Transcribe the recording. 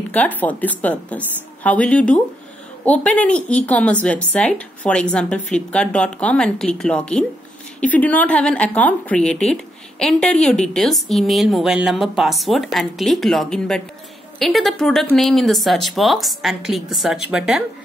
Cart for this purpose. How will you do? Open any e-commerce website, for example flipkart.com, and click login. If you do not have an account, create it. Enter your details, email, mobile number, password and click login button. Enter the product name in the search box and click the search button.